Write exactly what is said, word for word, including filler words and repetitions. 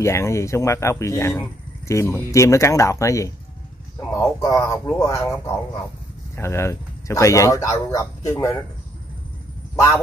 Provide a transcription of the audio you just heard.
Vàng cái gì? Súng bắt ốc gì vàng? Chim. Chim, chim nó cắn đọt hả gì? Nó mổ học lúa ăn không còn học. Trời ơi, sao kỳ vậy? Trời, gặp chim này ba.